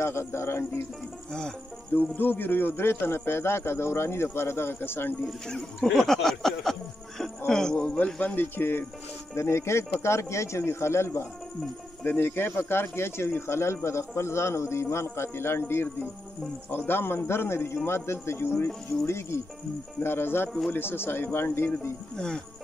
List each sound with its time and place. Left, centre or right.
0.0 s speech: left
2.0 s a man's voice: left
5.2 s speech: centre
8.0 s speech: left
8.5 s a man's voice: left
9.3 s speech: left
12.0 s a man's voice: left
20.0 s a man's voice: left
22.1 s speech: centre